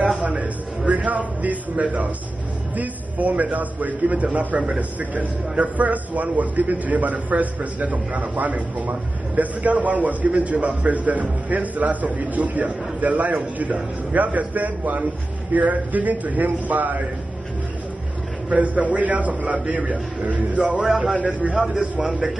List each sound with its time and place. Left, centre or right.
0.4 s a sound: right
2.7 s speech: right
18.5 s speech: right
20.8 s a man's voice: centre
21.2 s speech: right